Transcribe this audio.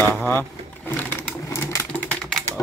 10.